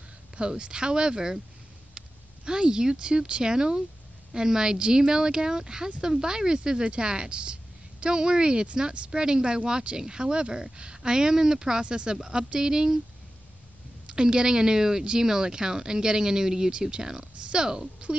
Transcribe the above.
post. However, my YouTube channel and my Gmail account has some viruses attached. Don't worry, it's not spreading by watching. However, I am in the process of updating and getting a new Gmail account and getting a new YouTube channel. So, please.